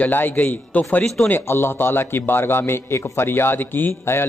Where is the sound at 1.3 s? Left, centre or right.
Left.